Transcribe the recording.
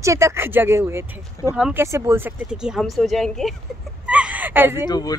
तक जगे हुए थे, तो हम कैसे बोल सकते थे कि हम सो जाएंगे? ऐसे तो।